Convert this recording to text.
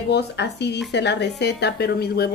Así dice la receta, pero mis huevos